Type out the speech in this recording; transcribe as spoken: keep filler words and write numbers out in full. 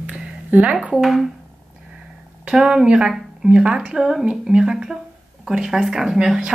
Lancôme Teint Miracle, Miracle? Oh Gott, ich weiß gar nicht mehr. Ich